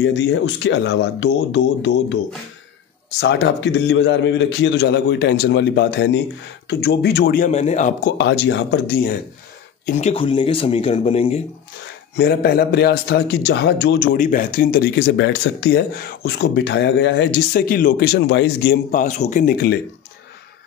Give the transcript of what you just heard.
दी है। उसके अलावा 2 2 2 2 60 आपकी दिल्ली बाज़ार में भी रखी है, तो ज़्यादा कोई टेंशन वाली बात है नहीं। तो जो भी जोड़ियां मैंने आपको आज यहाँ पर दी हैं, इनके खुलने के समीकरण बनेंगे। मेरा पहला प्रयास था कि जहां जो जोड़ी बेहतरीन तरीके से बैठ सकती है उसको बिठाया गया है, जिससे कि location wise game पास होके निकले।